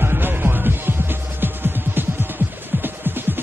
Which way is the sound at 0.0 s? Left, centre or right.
Right.